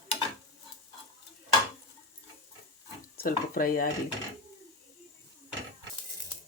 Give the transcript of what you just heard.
ಸ್ವಲ್ಪ ಫ್ರೈ ಆಗಲಿ.